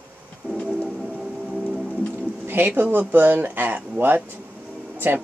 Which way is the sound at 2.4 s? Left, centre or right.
Right.